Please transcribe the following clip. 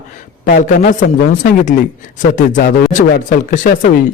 पालकांना समजावून सांगितले. सतीश जाधव यांची वाटचाल कशी असावी.